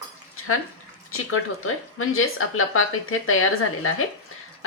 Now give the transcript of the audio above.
छान चिकट होतोय, म्हणजेच आपला पाक इथे तयार झालेला आहे.